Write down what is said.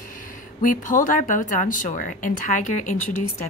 We pulled our boats on shore, and Tiger introduced